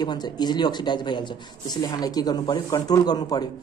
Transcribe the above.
भन्छ, easily oxidise भइहाल्छ। त्यसैले हामीलाई के गर्नु पर्यो? कन्ट्रोल गर्नु पर्यो।